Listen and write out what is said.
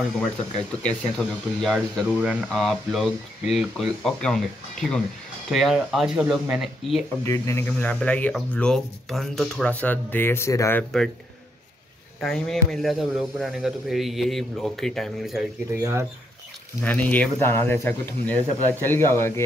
WhatsApp guys, तो कैसे हैं सब लोग? तो यार ज़रूर आप लोग बिल्कुल ओके होंगे, ठीक होंगे। तो यार आज का व्लॉग मैंने ये अपडेट देने के मिला भला ये अब व्लॉग बंद तो थोड़ा सा देर से रहा है, बट टाइम ही नहीं मिल रहा था व्लॉग बनाने का, तो फिर यही व्लॉग की टाइमिंग डिसाइड की। तो यार मैंने ये बताना था, ऐसा कुछ थंबनेल से पता चल गया होगा कि।